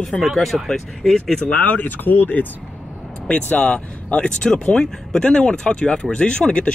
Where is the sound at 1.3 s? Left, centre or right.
Centre.